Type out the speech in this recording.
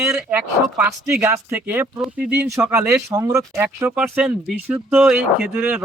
105টি গাছ থেকে প্রতিদিন সকালে সংগ্রহ 100% বিশুদ্ধ এই খেজুরের।